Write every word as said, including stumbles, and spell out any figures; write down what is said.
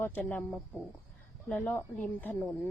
ก็จะนำมาปลูกและเลาะริมถนน